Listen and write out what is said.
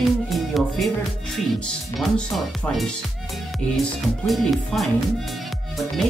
In your favorite treats once or twice is completely fine, but make